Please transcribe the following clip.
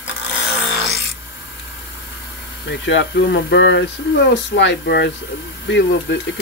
Make sure I feel my burr. It's a little slight burr. Be a little bit. It could